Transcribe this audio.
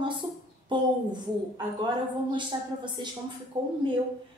Nosso polvo. Agora eu vou mostrar pra vocês como ficou o meu.